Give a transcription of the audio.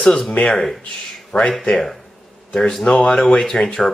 This is marriage, right there. There's no other way to interpret.